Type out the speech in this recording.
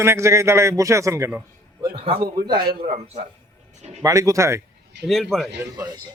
এক জায়গায় দাঁড়ায় বসে আছেন কেন? ওই খাবো বুঝলে এলাম স্যার। বাড়ি কোথায়? রেলপাড়ায়। রেলপাড়ায় স্যার।